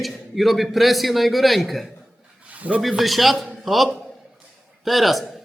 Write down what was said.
I robię presję na jego rękę. Robię wysiad, hop. Teraz.